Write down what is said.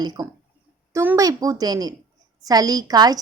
அளிக்கும். தும்பை பூ தேநீர் சளி, காய்ச்சல்.